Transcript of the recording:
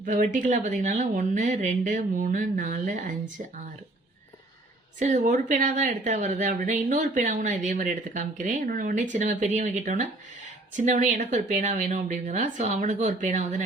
இப்போ வெர்டிக்கலாக பார்த்தீங்கன்னா 1 2 3 4 5 6. சரி, ஒரு பேனா தான் எடுத்தால் வருது அப்படின்னா இன்னொரு பேனாவும் நான் இதே மாதிரி எடுத்து காமிக்கிறேன். இன்னொன்று உடனே சின்னவன் பெரியவன் கிட்டோன்னா சின்னவனே எனக்கு ஒரு பேனா வேணும் அப்படிங்கிறான். ஸோ அவனுக்கும் ஒரு பேனா வந்து நான்